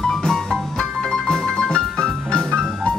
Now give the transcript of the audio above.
(no speech)